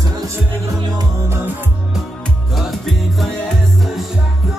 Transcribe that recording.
Cię w ramionach, tak piękna jesteś.